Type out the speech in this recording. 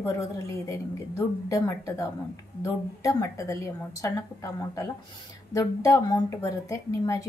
ಬರೋದ್ರಲ್ಲಿ ಇದೆ ನಿಮಗೆ. ದೊಡ್ಡ ಮಟ್ಟದ ಅಮೌಂಟ್, ದೊಡ್ಡ ಮಟ್ಟದಲ್ಲಿ ಅಮೌಂಟ್, ಸಣ್ಣ ಪುಟ್ಟ ಅಮೌಂಟ್ ಅಲ್ಲ, ದೊಡ್ಡ ಅಮೌಂಟ್ ಬರುತ್ತೆ ನಿಮ್ಮ.